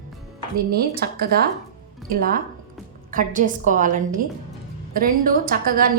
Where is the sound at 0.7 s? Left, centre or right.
Right.